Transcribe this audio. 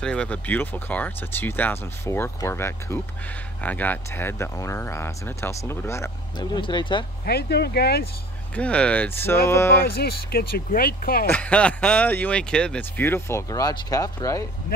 Today we have a beautiful car. It's a 2004 Corvette Coupe. I got Ted, the owner, is going to tell us a little bit about it. How are you doing today, Ted? How you doing, guys? Good. So, whoever buys this gets a great car. You ain't kidding. It's beautiful. Garage kept, right?